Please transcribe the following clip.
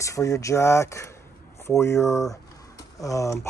For your jack, for your